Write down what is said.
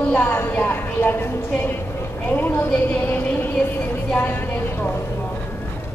L'aria e la luce è uno degli elementi essenziali del cosmo.